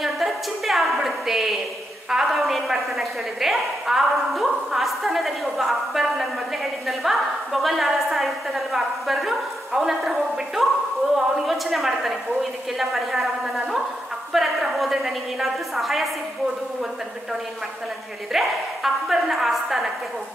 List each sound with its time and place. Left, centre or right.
0.0 s a sound: centre
2.0 s a woman's voice: centre
18.3 s a woman's voice: centre